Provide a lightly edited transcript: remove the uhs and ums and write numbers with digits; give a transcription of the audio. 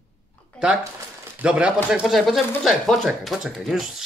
Tak? Dobra, poczekaj, poczekaj, poczekaj, poczekaj, poczekaj, poczekaj. Już.